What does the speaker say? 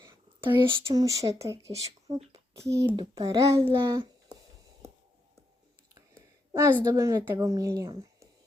To jeszcze muszę te jakieś kubki, duperele. A zdobędę tego milion.